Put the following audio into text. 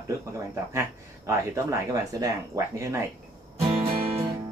Trước mà các bạn tập ha. Rồi thì tóm lại các bạn sẽ đàn quạt như thế này.